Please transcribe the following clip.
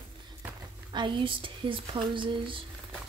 I used his poses.